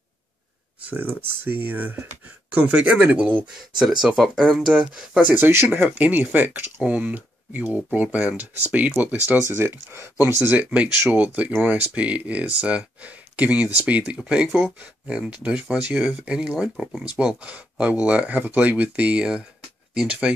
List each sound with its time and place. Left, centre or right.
0.9 s speech: right
2.2 s speech: right
3.7 s speech: centre
5.4 s speech: right
5.7 s speech: right
9.5 s speech: right
10.1 s speech: right
10.6 s speech: right
14.2 s speech: centre
19.9 s speech: centre